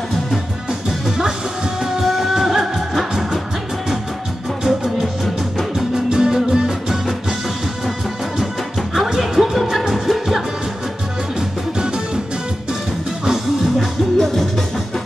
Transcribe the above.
아버지 공동장금 출격. 어디야.